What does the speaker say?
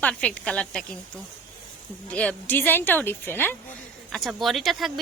Perfect কালারটা কিন্তু, ডিজাইনটাও ডিফারেন্ট। হ্যাঁ, আচ্ছা, বডিটা থাকবে।